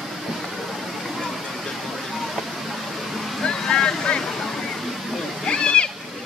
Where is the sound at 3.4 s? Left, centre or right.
Centre.